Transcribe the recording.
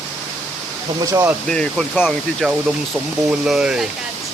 ธรรมชาตินี่ค่อนข้างที่จะอุดมสมบูรณ์เลย